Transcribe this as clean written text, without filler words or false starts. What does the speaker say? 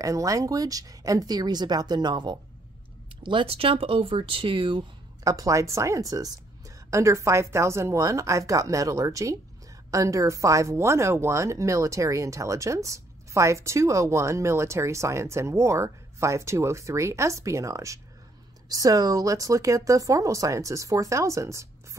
And language and theories about the novel. Let's jump over to applied sciences. Under 5001, I've got metallurgy. Under 5101, military intelligence. 5201, military science and war. 5203, espionage. So let's look at the formal sciences, 4000s.